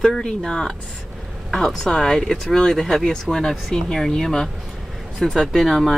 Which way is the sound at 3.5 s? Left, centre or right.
Centre.